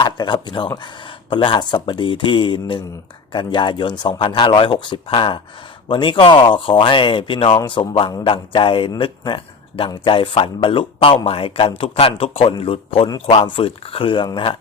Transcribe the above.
นะครับพี่น้องพฤหัสบดีที่ 1 กันยายน 2565 วันนี้ก็ขอให้พี่น้องสมหวังดั่งใจนึกนะดั่งใจฝันบรรลุเป้าหมายกันทุกท่านทุกคนหลุดพ้นความฝืดเคืองนะฮะ